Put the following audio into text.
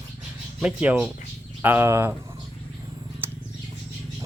ไม่เกี่ยว